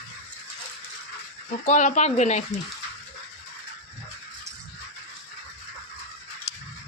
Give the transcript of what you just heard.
কলা পাকবে না এখনই।